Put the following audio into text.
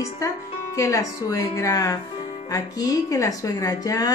Que la suegra aquí, que la suegra allá.